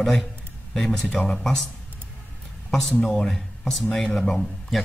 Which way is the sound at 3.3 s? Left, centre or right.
Centre.